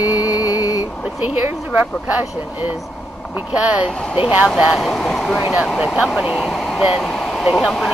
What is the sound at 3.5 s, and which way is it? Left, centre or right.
Speech, centre.